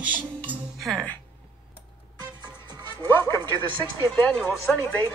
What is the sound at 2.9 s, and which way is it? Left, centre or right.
Speech, left.